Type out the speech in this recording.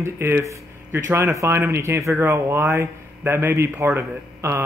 If you're trying to find them and you can't figure out why, that may be part of it.